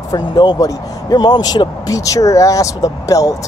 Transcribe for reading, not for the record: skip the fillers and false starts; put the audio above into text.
for nobody. Your mom should have beat your ass with a belt.